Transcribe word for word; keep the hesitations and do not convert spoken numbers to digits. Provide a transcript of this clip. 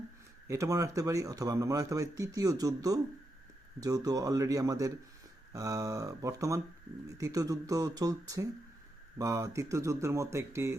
এটা মনে রাখতে পারি, অথবা আমরা মনে রাখতে পারি তৃতীয় যুদ্ধ, যেহেতু অলরেডি আমাদের বর্তমান তৃতীয় যুদ্ধ চলছে বা তৃতীয় যুদ্ধের মতো একটি।